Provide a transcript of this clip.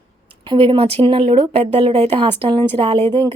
వీడు మా చిన్నల్లుడు, పెద్దల్లుడు అయితే హాస్టల్ నుంచి రాలేదు. ఇంకా.